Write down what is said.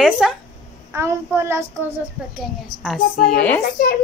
Esa. Aún por las cosas pequeñas. Así es.